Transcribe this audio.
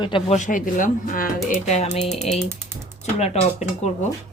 এটা বসাই দিলাম। আর এটা আমি এই চুলাটা ওপেন করব।